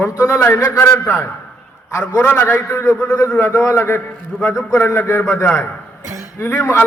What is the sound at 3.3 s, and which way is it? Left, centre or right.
A man's voice, left.